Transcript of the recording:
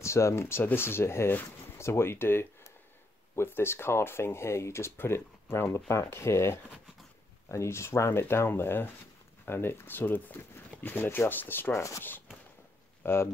So this is it here. So what you do with this card thing here, you just put it round the back here and you just ram it down there, and it sort of, you can adjust the straps.